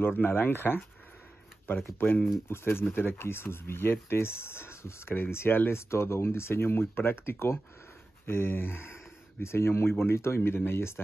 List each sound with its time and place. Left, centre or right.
0.2 s speech: left
2.0 s speech: left